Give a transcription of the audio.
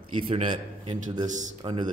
Ethernet into this under the